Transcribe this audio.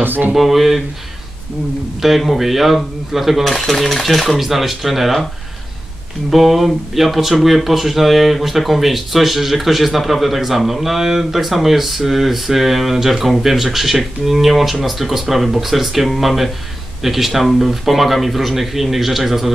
Bo tak jak mówię, ja dlatego na przykład nie wiem, ciężko mi znaleźć trenera, bo ja potrzebuję poczuć na jakąś taką więź, coś, że ktoś jest naprawdę tak za mną. No, tak samo jest z menedżerką. Wiem, że Krzysiek nie łączy nas tylko sprawy bokserskie, mamy jakieś tam, pomaga mi w różnych innych rzeczach, za co.